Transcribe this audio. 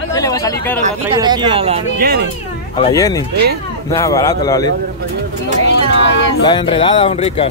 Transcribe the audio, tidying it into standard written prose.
¿Qué le va a salir caro la traída aquí a la Jenny? ¿A la Jenny? ¿Sí? Nada, barato la valió. Las enredadas son ricas.